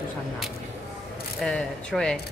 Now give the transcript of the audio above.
A Napoli, cioè.